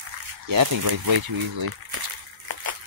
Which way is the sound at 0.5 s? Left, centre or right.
Right.